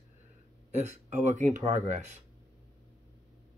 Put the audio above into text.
It's a work in progress.